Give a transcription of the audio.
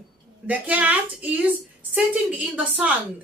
The cat is sitting in the sun.